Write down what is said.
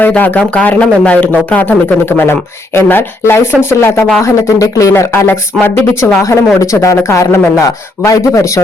പോയതാകാം കാരണമെന്നായിരുന്നു പ്രാഥമിക നിഗമനം. എന്നാൽ ലൈസൻസ് ഇല്ലാത്ത വാഹനത്തിന്റെ ക്ലീനർ അലക്സ് മദ്യപിച്ച് വാഹനമോടിച്ചതാണ് കാരണമെന്ന് വൈദ്യപരിശോധന.